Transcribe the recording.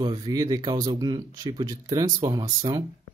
Vida e causa algum tipo de transformação?